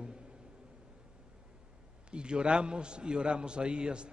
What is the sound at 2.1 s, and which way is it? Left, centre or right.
A man's voice, right.